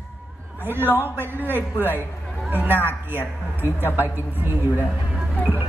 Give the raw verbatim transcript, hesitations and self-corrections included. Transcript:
ให้ร้องไปเรื่อยเปื่อยไอ้น่าเกลียด คิดจะไปกินขี้อยู่แล้ว